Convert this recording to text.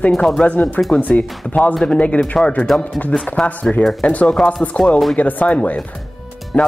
Thing called resonant frequency, the positive and negative charge are dumped into this capacitor here, and so across this coil we get a sine wave. Now